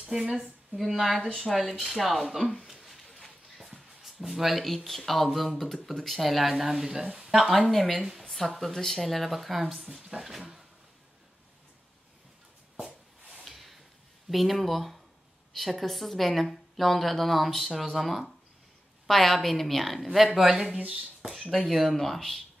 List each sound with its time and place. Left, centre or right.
0.8 s a woman's voice: centre
2.8 s a sound: centre
3.5 s speech: centre
7.5 s a woman's voice: centre
9.9 s speech: centre
13.4 s a sound: centre
14.3 s a woman's voice: centre
20.8 s speech: right
21.5 s speech: centre